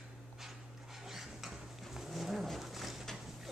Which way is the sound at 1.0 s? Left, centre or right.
Centre.